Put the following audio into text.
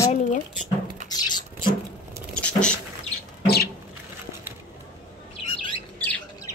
है नहीं है।